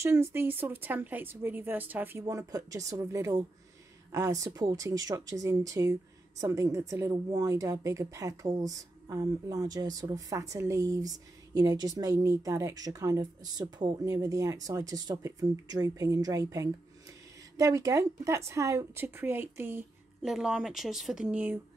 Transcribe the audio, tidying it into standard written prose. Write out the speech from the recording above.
These sort of templates are really versatile if you want to put just sort of little supporting structures into something that's a little wider, bigger petals, larger sort of fatter leaves, you know, just may need that extra kind of support nearer the outside to stop it from drooping and draping. There we go. That's how to create the little armatures for the new